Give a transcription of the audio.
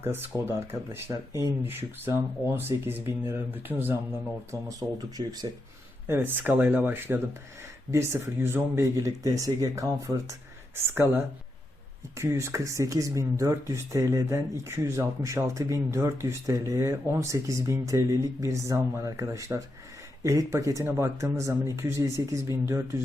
Skoda arkadaşlar. En düşük zam 18.000 lira. Bütün zamların ortalaması oldukça yüksek. Evet, Scala ile başlayalım. 1.0 110 beygirlik DSG Comfort Scala 248.400 TL'den 266.400 TL'ye 18.000 TL'lik bir zam var arkadaşlar. Elit paketine baktığımız zaman 258.400.